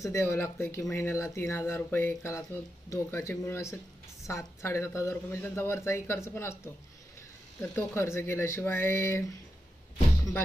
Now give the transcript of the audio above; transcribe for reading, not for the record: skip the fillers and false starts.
द्यावं लागतं की महिन्याला 3000 रुपये एकाला, तो दोघांचे मिळून असं 7,000-7,500 रुपये, म्हणजे त्यांचा वरचाही खर्च पण असतो. तर तो खर्च केल्याशिवाय.